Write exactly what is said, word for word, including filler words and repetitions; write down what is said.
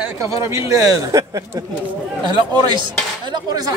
كفر بالله. أهل قريش، أهل قريش.